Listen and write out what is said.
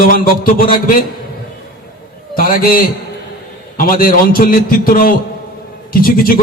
মূল্যবান বক্তব্য রাখবে। তার আগে আমাদের অঞ্চল নেতৃত্বরাও কিছু কিছু।